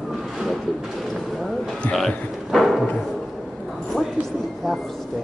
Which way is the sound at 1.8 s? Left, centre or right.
Centre.